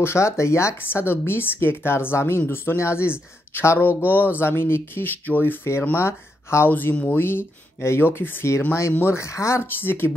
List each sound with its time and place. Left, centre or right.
0.0 s speech: left
0.8 s speech: left
3.8 s speech: left
6.7 s speech: left
9.0 s speech: left
9.7 s speech: left